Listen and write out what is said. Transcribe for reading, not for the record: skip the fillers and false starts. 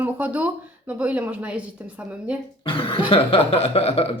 Samochodu, no bo ile można jeździć tym samym, nie?